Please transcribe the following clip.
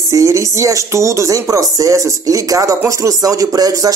E estudos em processos ligados à construção de prédios.